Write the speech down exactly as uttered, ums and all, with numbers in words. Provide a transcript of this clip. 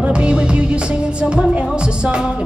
Be with you, you singing someone else's song.